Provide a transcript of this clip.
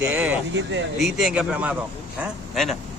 దిగితే ఇంకా ప్రమాదం. నైనా.